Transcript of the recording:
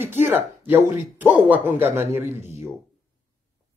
Fikira ya uritowa ho ngamani riliyo.